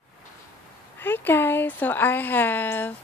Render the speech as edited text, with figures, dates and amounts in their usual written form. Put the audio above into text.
Hi guys, so I have